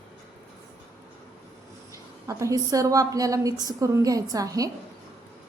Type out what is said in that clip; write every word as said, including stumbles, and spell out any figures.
आता हे सर्व आपल्याला मिक्स करून घ्यायचं आहे.